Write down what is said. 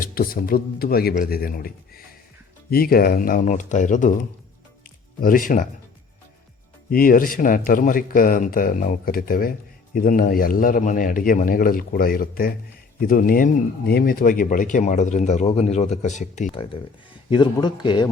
ಎಷ್ಟು ಸಮೃದ್ಧವಾಗಿ ಬೆಳೆದಿದೆ ನೋಡಿ. ಈಗ ನಾವು ನೋಡ್ತಾ ಇರೋದು ಅರಿಶಿಣ. ಈ ಅರಿಶಿಣ ಟರ್ಮರಿಕ್ ಅಂತ ನಾವು ಕರಿತೇವೆ. ಇದನ್ನು ಎಲ್ಲರ ಮನೆ ಅಡುಗೆ ಮನೆಗಳಲ್ಲಿ ಕೂಡ ಇರುತ್ತೆ. ಇದು ನಿಯಮಿತವಾಗಿ ಬಳಕೆ ಮಾಡೋದ್ರಿಂದ ರೋಗ ನಿರೋಧಕ ಶಕ್ತಿ ಇದ್ದೇವೆ. ಇದರ ಬುಡಕ್ಕೆ.